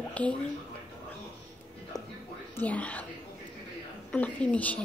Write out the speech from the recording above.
Game. Yeah, I'm gonna finish it.